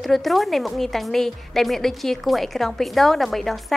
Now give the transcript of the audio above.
ត្រួសៗនៃមុខងារទាំងនេះ ដែលមានដូចជាគោះអេក្រង់ពីរដងដើម្បីដោះសោ។